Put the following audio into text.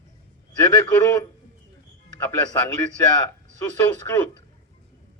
जेणेकरून आपल्या सांगलीच्या सुसंस्कृत.